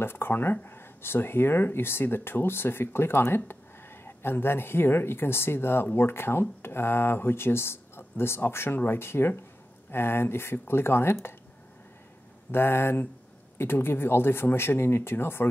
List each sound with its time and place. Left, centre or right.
0.0 s speech: left
12.4 s speech: left